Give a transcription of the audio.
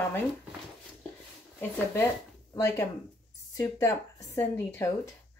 It's a bit like a souped up Cindy tote.